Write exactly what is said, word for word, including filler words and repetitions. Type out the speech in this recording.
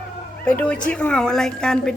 ไปดูชิเขาเห่าอะไรกันไป